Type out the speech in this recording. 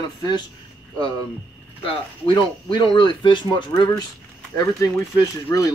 Fish. We don't really fish much rivers. Everything we fish is really